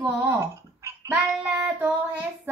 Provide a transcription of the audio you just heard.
빨래도 했어.